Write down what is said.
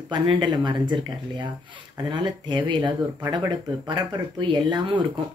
12ல் மறைஞ்சிருக்கார் இல்லையா, அதனால் தேவையில்லாத ஒரு படபடப்பு பரபரப்பு எல்லாமும் இருக்கும்.